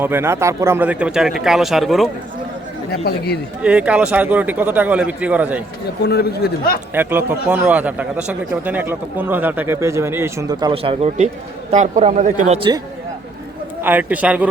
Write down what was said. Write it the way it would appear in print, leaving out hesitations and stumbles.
হবে না। তারপর আমরা দেখতে পাচ্ছি আরেকটি কালো ষাঁড় গরু। নেপাল গির। এই কালো ষাঁড় গরুটি কত টাকা হলে বিক্রি করা যায়? 15 বিক্রি করে দেবো। 1,15,000 টাকা। দর্শক দেখতে পাচ্ছেন 1,15,000 টাকায় পেয়ে যাবেন এই সুন্দর কালো ষাঁড় গরুটি। তারপর আমরা দেখতে পাচ্ছি আরেকটি ষাঁড় গরু।